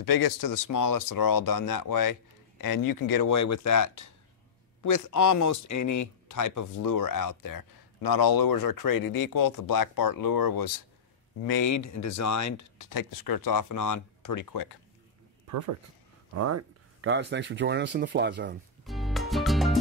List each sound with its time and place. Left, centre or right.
0.0 s speech: left
16.3 s speech: right
18.9 s music: centre